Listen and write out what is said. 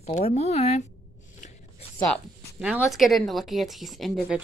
Four more. So now let's get into looking at these individual.